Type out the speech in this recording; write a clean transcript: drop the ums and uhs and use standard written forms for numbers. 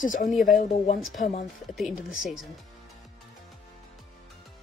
Is only available once per month at the end of the season.